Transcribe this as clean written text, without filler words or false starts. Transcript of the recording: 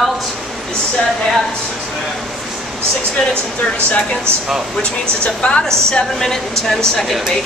Is set at 6 minutes and 30 seconds, which means it's about a 7 minute and 10 second bake.